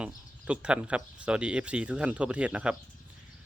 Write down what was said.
ทุกท่านครับ สวัสดี FC ทุกท่านทั่วประเทศนะครับ